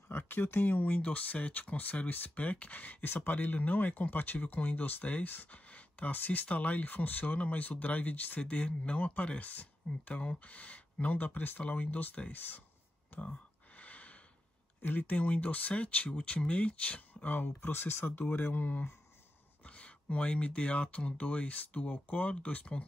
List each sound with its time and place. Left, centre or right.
0.1 s speech: left
0.8 s speech: left
5.7 s a sound: left
6.1 s speech: left
13.2 s gasp: left
14.8 s speech: left
17.6 s speech: left
18.0 s speech: left
19.6 s speech: left